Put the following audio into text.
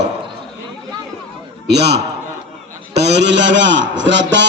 या तयारी लागा. श्रद्धा.